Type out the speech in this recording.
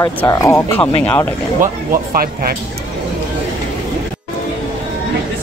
Parts are all coming out again. What 5 pack?